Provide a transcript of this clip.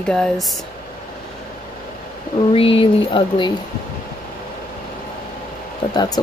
Guys. Really ugly. But that's